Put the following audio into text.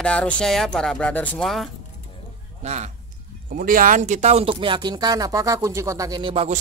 Ada arusnya ya para brother semua. Nah, kemudian kita untuk meyakinkan apakah kunci kontak ini bagus.